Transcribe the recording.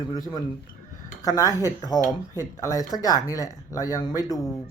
ไม่รู้ที่มัน คะน้าเห็ดหอมเห็ดอะไรสักอย่างนี่แหละ เรายังไม่ดู